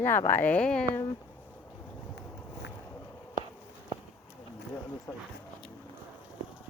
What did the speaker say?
လှပါတယ်။ အဲ့လိုစိုက်။